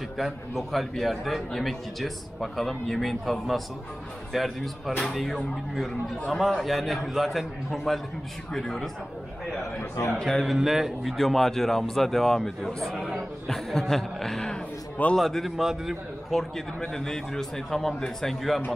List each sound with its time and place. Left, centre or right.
0.2 s a man's voice: centre
9.8 s a man's voice: left
10.1 s speech: centre
10.4 s a man's voice: centre